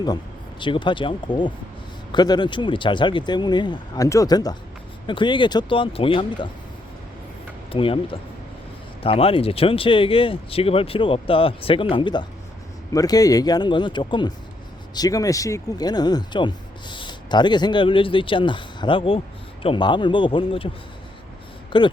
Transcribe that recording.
지급하지 않고 그들은 충분히 잘 살기 때문에 안 줘도 된다. 그 얘기에 저 또한 동의합니다. 동의합니다. 다만 이제 전체에게 지급할 필요가 없다. 세금 낭비다. 뭐 이렇게 얘기하는 거는 조금은 지금의 시국에는 좀 다르게 생각할 여지도 있지 않나 라고 좀 마음을 먹어보는 거죠. 그리고.